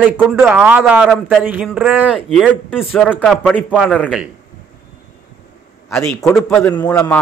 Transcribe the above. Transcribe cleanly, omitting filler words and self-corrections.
கொண்டு ஆதாரம் தருகின்ற ஏட்டு சொரக்கா படிப்பாளர்கள் அதை கொடுப்பதன் மூலமாக.